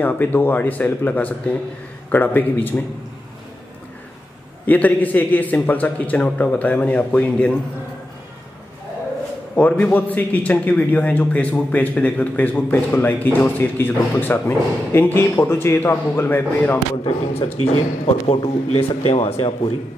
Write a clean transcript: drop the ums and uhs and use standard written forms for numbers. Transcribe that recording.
यहाँ पे दो आड़ी सेल्फ लगा सकते हैं कड़ापे के बीच में। ये तरीके से एक ये सिंपल सा किचन आउटर बताया मैंने आपको इंडियन। और भी बहुत सी किचन की वीडियो हैं जो फेसबुक पेज पे देख रहे हो तो फेसबुक पेज को लाइक कीजिए और शेयर कीजिए दोस्तों के साथ में। इनकी फ़ोटो चाहिए तो आप गूगल मैप पे राम कॉन्ट्रैक्टिंग सर्च कीजिए और फोटो ले सकते हैं वहाँ से आप पूरी।